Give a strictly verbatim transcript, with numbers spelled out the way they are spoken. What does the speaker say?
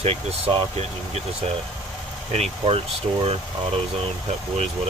Take this socket, you can get this at any parts store, AutoZone, Pep Boys, whatever.